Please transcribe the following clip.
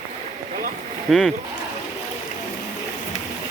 হুম।